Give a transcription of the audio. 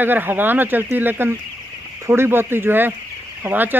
अगर हवा ना चलती, लेकिन थोड़ी बहुत ही जो है हवा चल।